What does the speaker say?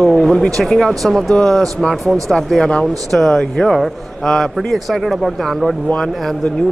We'll be checking out some of the smartphones that they announced here. Pretty excited about the Android One and the new